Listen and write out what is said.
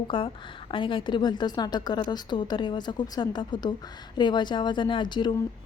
का? आणि काहीतरी भलतंच नाटक करत असतो. तर रेवाचा खूप संताप होतो. रेवाच्या आवाजाने आजी रूम.